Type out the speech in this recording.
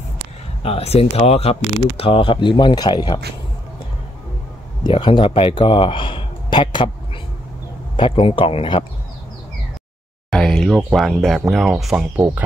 เซนท้อครับหรือลูกท้อครับหรือม่อนไข่ครับ เดี๋ยวขั้นต่อไปก็แพ็คครับ แพ็คลงกล่องนะครับ ไข่ลวกหวานแบบเง่าฝั่งปลูก